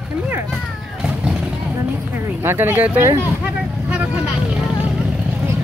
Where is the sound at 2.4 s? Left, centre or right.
Right.